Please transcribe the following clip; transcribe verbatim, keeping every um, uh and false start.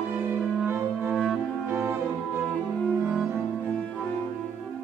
(no speech)